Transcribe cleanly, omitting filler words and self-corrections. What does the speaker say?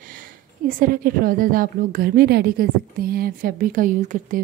इस तरह के ट्राउज़र्स आप लोग घर में रेडी कर सकते हैं फैब्रिक का यूज़ करते हुए।